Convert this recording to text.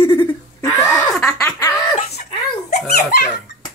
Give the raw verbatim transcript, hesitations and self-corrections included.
Okay.